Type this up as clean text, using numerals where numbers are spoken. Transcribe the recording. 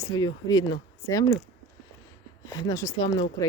Свою рідну землю, нашу славну Україну.